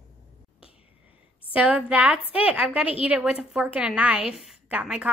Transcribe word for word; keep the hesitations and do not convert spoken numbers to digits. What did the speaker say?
So that's it. I've got to eat it with a fork and a knife. Got my coffee.